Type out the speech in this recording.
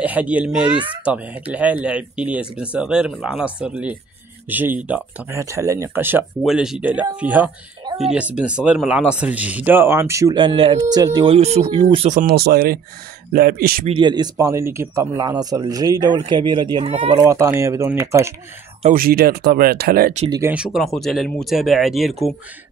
اللائحة ديال مارس بطبيعة الحال لاعب الياس بن صغير من العناصر اللي جيدة بطبيعة الحال، لا نقاش ولا جدال فيها. الياس بن صغير من العناصر الجيدة. وغنمشيو الآن اللاعب الثالث هو يوسف النصيري، لاعب اشبيلية الاسباني اللي كيبقى من العناصر الجيدة والكبيرة ديال النخبة الوطنية بدون نقاش او جدال بطبيعة الحال. هادشي اللي كاين. شكرا خوتي على المتابعة ديالكم.